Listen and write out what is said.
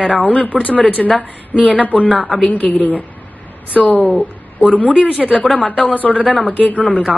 அவங்களுக்கு பிடிச்ச மாதிரி வச்சிருந்தா நீ என்ன பொண்ணா அப்படின்னு கேக்குறீங்க. சோ ஒரு முடி விஷயத்துல கூட மத்தவங்க சொல்றத நம்ம கேட்கணும் நம்மளுக்கு.